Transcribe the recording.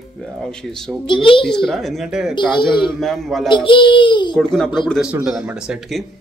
She so cute. తీసుకురా, ఎందుకంటే Kajal ma'am వాళ్ళ కొడుకుని అప్పుడప్పుడు తెస్తుంటుంది అనమాట సెట్కి.